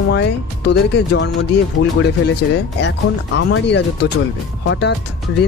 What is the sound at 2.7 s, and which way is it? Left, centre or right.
Speech, left.